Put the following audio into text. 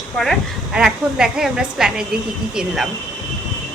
করার। আর এখন দেখাই আমরা এসপ্ল্যানেড দিয়ে কী কী কিনলাম।